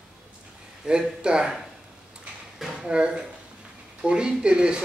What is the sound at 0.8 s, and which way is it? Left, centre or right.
Speech, centre.